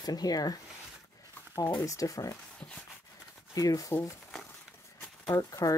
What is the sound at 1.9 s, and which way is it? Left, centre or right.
Speech, left.